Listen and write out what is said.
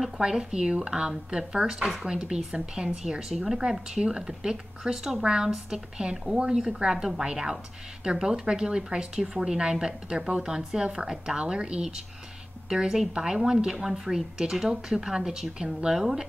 Quite a few. The first is going to be some pins here. So you want to grab two of the Bic Crystal Round Stick Pen, or you could grab the whiteout. They're both regularly priced $2.49, but they're both on sale for $1 each. There is a buy one, get one free digital coupon that you can load.